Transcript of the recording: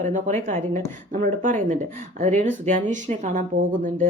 പറയുന്ന കുറേ കാര്യങ്ങൾ നമ്മളോട് പറയുന്നുണ്ട്. അത് രേണുസുധി അനീഷിനെ കാണാൻ പോകുന്നുണ്ട്.